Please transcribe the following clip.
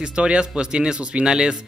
Historias pues tiene sus finales.